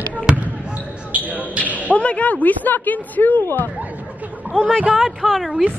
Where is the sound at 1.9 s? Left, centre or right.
Left.